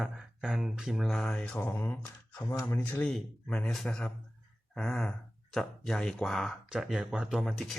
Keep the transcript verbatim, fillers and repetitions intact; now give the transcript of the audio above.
การพิมพ์ลายของคำว่า Monetary Madness นะครับ อ่า จะใหญ่กว่า จะใหญ่กว่าตัว Multi.